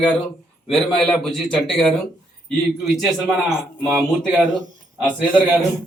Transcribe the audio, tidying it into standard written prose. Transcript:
గారు, వీరమహిళ బుజ్జి చట్టి గారు, ఈ ఇచ్చేసిన మా మూర్తి గారు, శ్రీధర్ గారు.